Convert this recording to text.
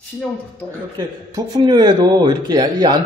신형도 또 이렇게 부품류에도 이렇게 이.